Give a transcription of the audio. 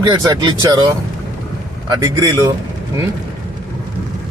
Certificates ఎట్లా ఇచ్చారో ఆ డిగ్రీలు.